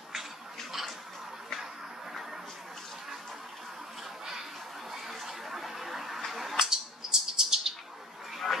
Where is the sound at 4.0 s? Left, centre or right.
Centre.